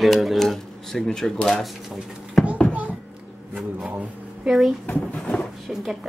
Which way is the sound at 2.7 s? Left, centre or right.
Right.